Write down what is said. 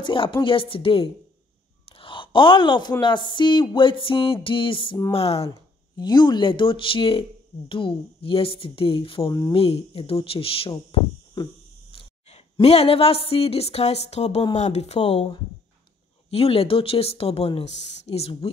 Wetin happen yesterday? All of una see wetin this man, Yul Edochie, do yesterday for May Edochie shop. Me, I never see this kind stubborn man before. Yul Edochie stubbornness is wicked.